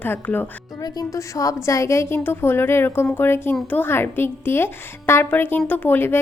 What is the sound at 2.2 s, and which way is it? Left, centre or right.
A woman's voice, left.